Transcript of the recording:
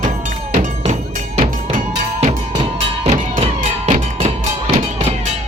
(no speech)